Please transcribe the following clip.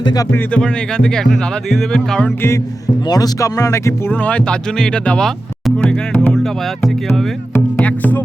থেকে আপনি নিতে পারেন, এখান থেকে একটা ডালা দিয়ে দেবেন, কারণ কি মনস্কামনা নাকি পূরণ হয়, তার জন্য এটা দেওয়া। এখন এখানে ঢোলটা বাজাচ্ছে কীভাবে, 100।